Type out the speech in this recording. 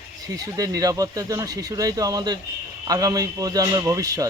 শিশুদের নিরাপত্তার জন্য শিশুরাই তো আমাদের আগামী প্রজন্মের ভবিষ্যৎ।